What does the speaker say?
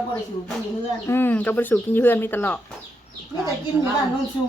บ่ได้สู่กินอยู่เฮือน ก็บ่ได้สู่กินอยู่เฮือน มีแต่เลาะ มีแต่กินอยู่บ้านโนนสู